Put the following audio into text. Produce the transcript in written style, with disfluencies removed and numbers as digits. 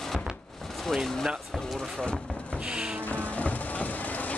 It's going nuts at the waterfront.